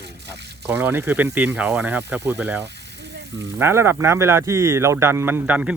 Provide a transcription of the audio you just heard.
สูงครับ ของเรานี่คือเป็นตีนเขาอะนะครับ ถ้าพูดไปแล้ว น้ำระดับน้ำเวลาที่เราดันมันดันขึ้น